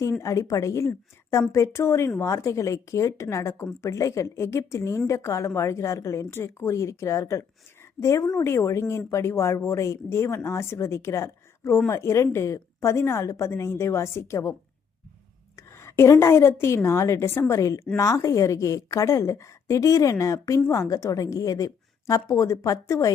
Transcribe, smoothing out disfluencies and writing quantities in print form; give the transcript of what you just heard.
அடிப்படையில் தம் பெற்றோரின் வார்த்தைகளை கேட்டு நடக்கும் பிள்ளைகள் எகிப்தில் நீண்ட காலம் வாழ்கிறார்கள் என்று கூறியிருக்கிறார்கள். தேவனுடைய ஒழுங்கின்படி வாழ்வோரை தேவன் ஆசிர்வதிக்கிறார். ரோமர் 2:14-15 வாசிக்கவும். 2004 டிசம்பரில் நாகை அருகே கடல் திடீரென பின்வாங்க தொடங்கியது. அப்போது 10